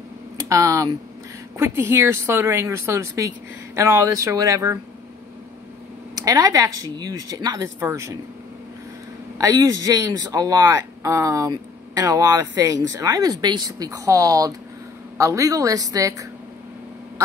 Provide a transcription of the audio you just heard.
Quick to hear, slow to anger, slow to speak, and all this or whatever. And I've actually used, not this version. I used James a lot, in a lot of things. And I was basically called a legalistic,